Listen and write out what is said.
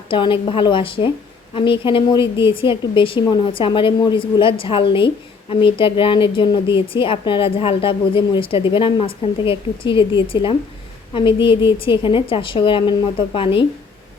অনেক ভালো আসে। আমি এখানে মরিচ দিয়েছি, একটু বেশি মনে হচ্ছে, আমার এই মরিচগুলা ঝাল নেই, আমি এটা গ্রানের জন্য দিয়েছি। আপনারা ঝালটা বুঝে মরিচটা দিবেন। আমি মাঝখান থেকে একটু চিড়ে দিয়েছিলাম। আমি দিয়ে দিয়েছি এখানে 400 গ্রামের মতো পানি।